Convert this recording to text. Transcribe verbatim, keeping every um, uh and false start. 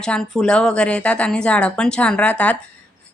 छान फुलं वगैरे येतात आणि झाडं पण छान राहतात.